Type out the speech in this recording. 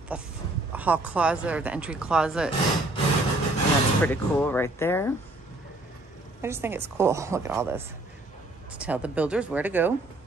The hall closet or the entry closet. And that's pretty cool right there. I just think it's cool. Look at all this. To tell the builders where to go.